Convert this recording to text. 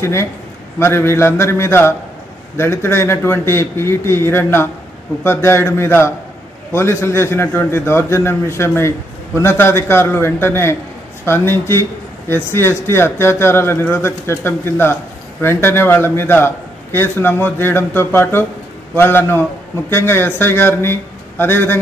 మరి వీళ్ళందరి మీద దళితుడైనటువంటి పీఈటీ ఈరన్న ఉపాధ్యాయుడి మీద పోలీసులు చేసినటువంటి దౌర్జన్యం విషయమై ఉన్నతాధికారులు వెంటనే స్పందించి ఎస్సీ ఎస్టీ అత్యాచారాల నిరోధక చట్టం కింద వెంటనే వాళ్ళ మీద కేసు నమోదు చేయడంతో పాటు వాళ్లను ముఖ్యంగా ఎస్ఐ గారిని అదేవిధంగా.